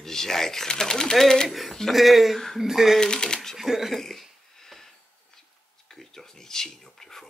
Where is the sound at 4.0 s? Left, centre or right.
Centre.